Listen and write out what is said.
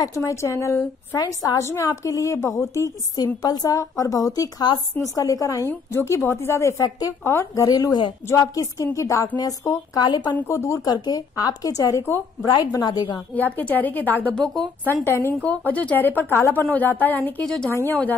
Back to my channel. Friends, आज मैं आपके लिए बहुत ही सिंपल सा और बहुत ही खास नुस्खा लेकर आई हूँ जो कि बहुत ही ज्यादा इफेक्टिव और घरेलू है, जो आपकी स्किन की डार्कनेस को, कालेपन को दूर करके आपके चेहरे को ब्राइट बना देगा। ये आपके चेहरे के दाग धब्बों को, सन टैनिंग को और जो चेहरे पर कालापन हो जाता है यानी कि जो झाइयां हो जाती